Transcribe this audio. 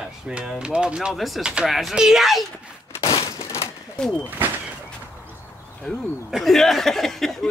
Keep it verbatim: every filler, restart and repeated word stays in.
Man. Well, no, this is trash. Ooh. Ooh. Yeah.